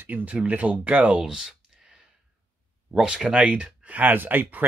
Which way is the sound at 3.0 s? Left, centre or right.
Centre.